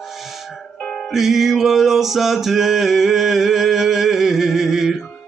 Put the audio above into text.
Libre dans sa tête.